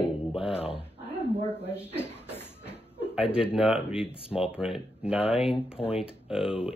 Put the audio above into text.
Wow. I have more questions. I did not read the small print. 9.08.